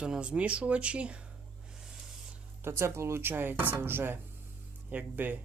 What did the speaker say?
Бетонозмішувачі, то це виходить вже якби.